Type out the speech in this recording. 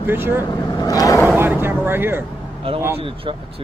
Picture. My body camera right here. I don't want you to try to.